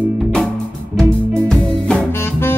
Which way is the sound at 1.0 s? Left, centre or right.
Right.